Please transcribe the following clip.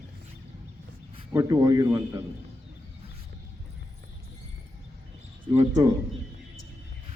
ಕೊಟ್ಟು ಹೋಗಿರುವಂಥದ್ದು. ಇವತ್ತು.